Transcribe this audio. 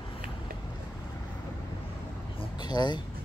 Okay.